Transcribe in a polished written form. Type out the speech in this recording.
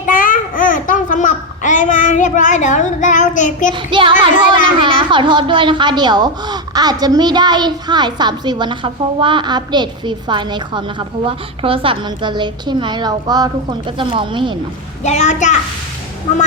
นะเออต้องสมัครอะไรมาเรียบร้อยเดี๋ยวเราแจกเพชร เดี๋ยวขอโทษนะคะ ขอโทษด้วยนะคะ เดี๋ยวอาจจะไม่ได้ถ่าย 3-4 วันนะคะ เพราะว่าอัปเดต Free Fire ในคอมนะคะ เพราะว่าโทรศัพท์มันจะเล็กใช่ไหมเราก็ทุกคนก็จะมองไม่เห็นเนาะ เดี๋ยวเราจะ มา